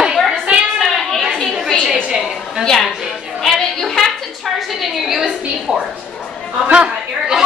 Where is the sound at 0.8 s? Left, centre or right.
Centre.